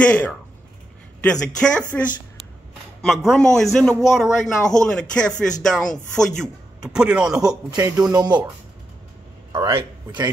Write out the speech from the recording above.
There. There's a catfish. My grandma is in the water right now holding a catfish down for you to put it on the hook. We can't do no more. All right? We can't.